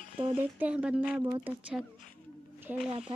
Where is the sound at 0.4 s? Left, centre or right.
Centre.